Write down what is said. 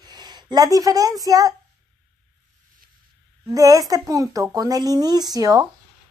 La diferencia de este punto con el inicio.